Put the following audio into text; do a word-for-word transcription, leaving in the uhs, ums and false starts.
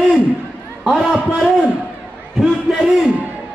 Arapların, Kürtlerin,